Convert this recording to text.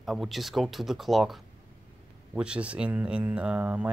I would just go to the clock, which is in my.